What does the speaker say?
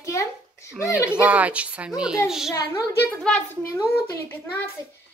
Ну, не 2 часа, меньше. Да, ну где-то 20 минут или 15.